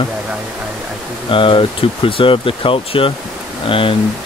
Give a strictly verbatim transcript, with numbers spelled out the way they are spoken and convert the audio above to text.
Uh, to preserve the culture and.